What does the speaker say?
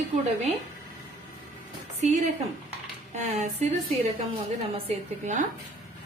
கூடவே சீரகம், சிறு சீரகம் வந்து நம்ம சேர்த்துக்கலாம்.